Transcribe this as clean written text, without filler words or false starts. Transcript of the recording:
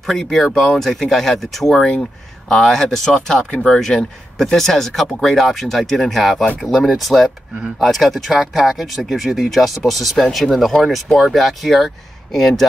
Pretty bare bones. I think I had the touring, I had the soft top conversion, but this has a couple great options I didn't have, like limited slip. It's got the track package that gives you the adjustable suspension and the harness bar back here. And